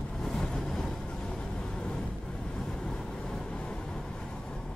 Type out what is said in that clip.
(no speech)